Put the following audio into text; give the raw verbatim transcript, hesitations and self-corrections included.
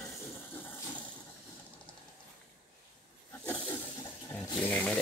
À, chị này mới.